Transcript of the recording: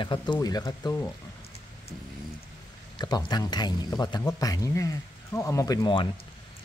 เข้าตู้อีกแล้วเข้าตู้ กระเป๋าตังค์ใครเนี่ยกระเป๋าตังค์ว่าป่านี่นาเขาเอามาเป็นหมอน